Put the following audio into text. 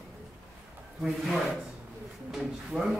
20 what? 22.